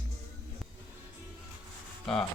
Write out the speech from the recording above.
ก็